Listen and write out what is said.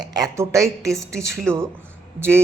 এতটাই টেস্টি ছিল যে।